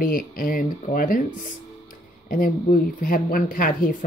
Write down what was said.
And guidance. And then we've had one card here from